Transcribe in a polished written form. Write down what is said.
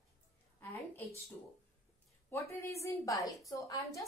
and H2O. Water is in bulk, so I am just